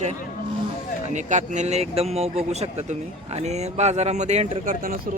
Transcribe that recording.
आणि कातणीला एकदम मऊ बघू शकता तुम्ही. आणि बाजारामध्ये एंटर करताना सुरू.